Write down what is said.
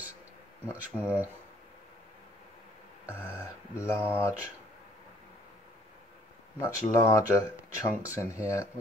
Much more large, much larger chunks in here.